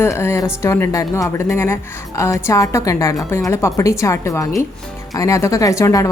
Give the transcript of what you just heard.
Restaurant ഉണ്ടായിരുന്നു. അവിടെ നിന്ന് ഇങ്ങനെ ചാട്ടൊക്കെ ഉണ്ടായിരുന്നു. അപ്പോൾ ഞങ്ങൾ പപ്പടി ചാട്ട് വാങ്ങി. അങ്ങനെ അതൊക്കെ കഴിച്ചുകൊണ്ടാണ്.